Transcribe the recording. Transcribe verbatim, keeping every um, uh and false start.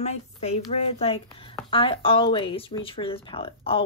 My favorites, like I always reach for this palette. Always.